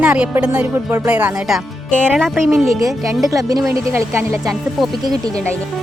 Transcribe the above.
അറിയപ്പെടുന്ന ഒരു football player ആണ് കേട്ടോ. കേരള പ്രീമിയർ ലീഗ് രണ്ട് ക്ലബിന് വേണ്ടിയിട്ട് കളിക്കാനുള്ള ചാൻസ് പോപ്പിക്ക് കിട്ടിയിട്ടുണ്ടായിന്.